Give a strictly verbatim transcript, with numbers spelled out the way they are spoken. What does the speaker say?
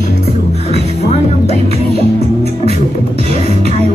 Too. I wanna be me too. If I